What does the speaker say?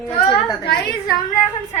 তো গাইস, আমরা এখন।